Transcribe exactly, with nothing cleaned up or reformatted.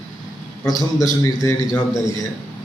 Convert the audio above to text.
પ્રથમ દર્શન નિર્ધયની જવાબદારી છે.